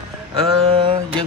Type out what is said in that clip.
យើង។